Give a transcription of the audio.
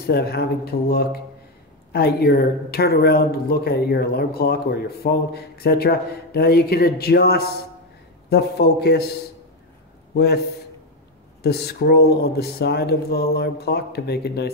Instead of having to look at your, turn around and look at your alarm clock or your phone, etc. Now you can adjust the focus with the scroll on the side of the alarm clock to make it nice.